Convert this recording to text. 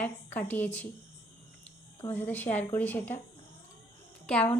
কাটিয়েছি, তোমার সাথে শেয়ার করি সেটা কেমন।